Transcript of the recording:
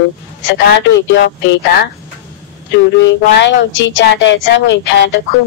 စကားတွေပြောပေးကာ လူတွေဝိုင်းအုံကြည့်ကြတဲ့ဇာတ်ဝင်ခန်းတစ်ခု။